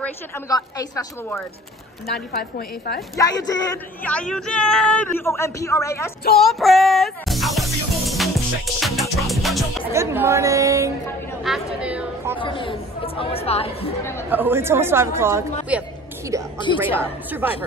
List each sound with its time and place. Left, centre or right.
0.0 s a man's voice: centre
2.3 s a woman's voice: left
3.2 s a man's voice: centre
4.1 s a man's voice: centre
6.4 s music: centre
9.9 s speech: centre
11.4 s chatter: centre
12.4 s speech: left
14.3 s speech: centre